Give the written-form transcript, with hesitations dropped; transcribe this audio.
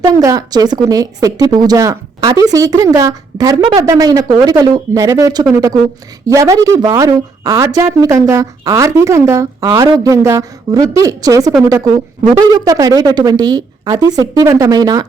చేసుకునే శక్తి పూజ. అతి శీఘ్రంగా ధర్మబద్ధమైన కోరికలు నెరవేర్చుకొనుటకు, ఎవరికి వారు ఆధ్యాత్మికంగా, ఆర్థికంగా, ఆరోగ్యంగా వృద్ధి చేసుకొనుటకు ఉపయుక్తపడేటటువంటి అతి శక్తివంతమైన